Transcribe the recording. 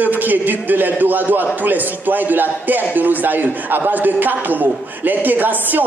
Œuvre qui éduque de l'Eldorado à tous les citoyens de la terre de nos aïeux, à base de quatre mots. L'intégration.